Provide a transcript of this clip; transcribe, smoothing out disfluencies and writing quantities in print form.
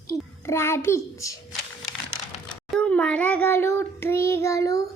Rabbit. ಇದು ಮರಗಳು, ಟ್ರೀಗಳು.